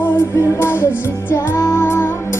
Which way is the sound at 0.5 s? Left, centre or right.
Left.